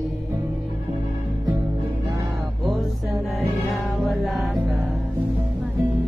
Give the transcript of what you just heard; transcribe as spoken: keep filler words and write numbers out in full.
Di na ako sanay na wala ka.